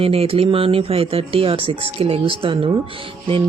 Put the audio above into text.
నేను early morning 5:30 are 6కి లెగుస్తాను. నేను.